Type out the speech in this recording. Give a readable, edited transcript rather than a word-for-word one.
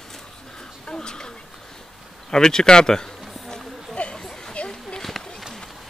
A my čekáme. A vy čekáte.